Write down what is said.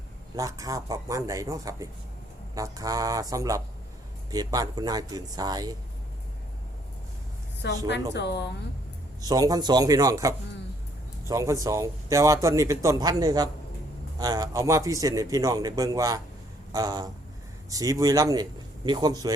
ราคาประมาณไหนเนาะครับนี่ ราคาสำหรับเพจบ้านคุณนายตื่นสาย 2,200 2,200พี่น้องครับ 2,200แต่ว่าต้นนี้เป็นต้นพันธุ์เลยครับเอามา present ให้พี่น้องได้เบิ่งว่าศรีบุรีรัมย์นี่มีความสวย